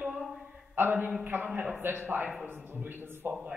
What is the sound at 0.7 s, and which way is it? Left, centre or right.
A woman's voice, right.